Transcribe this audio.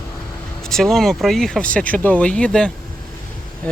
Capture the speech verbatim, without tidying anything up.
В цілому проїхався, чудово їде.